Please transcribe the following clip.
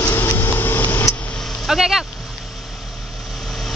Okay, go.